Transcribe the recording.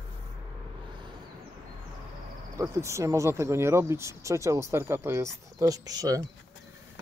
Praktycznie można tego nie robić. Trzecia usterka to jest też przy